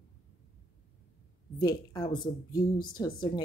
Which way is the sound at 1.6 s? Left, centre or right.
Centre.